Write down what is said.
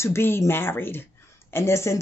To be married. And this